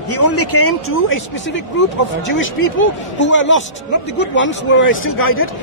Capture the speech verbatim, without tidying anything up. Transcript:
He only came to a specific group of Jewish people who were lost, not the good ones who were still guided.